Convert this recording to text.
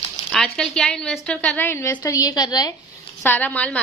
आजकल क्या इन्वेस्टर कर रहा है, इन्वेस्टर ये कर रहा है सारा माल।